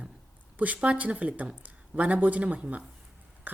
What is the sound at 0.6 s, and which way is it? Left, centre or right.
Speech, right.